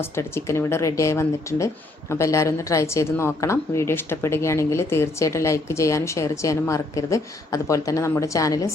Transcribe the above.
Roasted chicken ഇവിടെ റെഡിയായി വന്നിട്ടുണ്ട്. അപ്പോൾ എല്ലാവരും ഒന്ന് ട്രൈ ചെയ്ത് നോക്കണം. വീഡിയോ ഇഷ്ടപ്പെടുകയാണെങ്കിൽ തീർച്ചയായിട്ടും ലൈക്ക് ചെയ്യാനും ഷെയർ ചെയ്യാനും മറക്കരുത്. അതുപോലെ തന്നെ നമ്മുടെ ചാനൽ